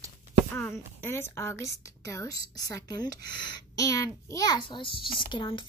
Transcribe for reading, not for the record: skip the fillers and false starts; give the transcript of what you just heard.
And it's August 2nd, and yeah, so let's just get on to